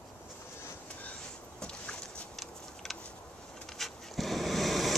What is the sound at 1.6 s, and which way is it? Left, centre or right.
Vehicle, centre.